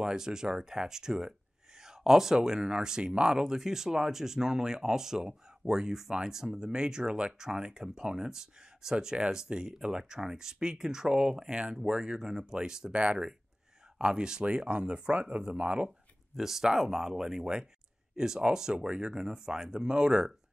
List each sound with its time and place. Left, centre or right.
0.0 s speech: centre; by 15.9 s right
16.3 s speech: centre